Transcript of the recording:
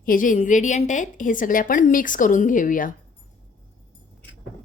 हे जे इन्ग्रेडियंट आहेत हे सगळे आपण मिक्स करून घेऊया.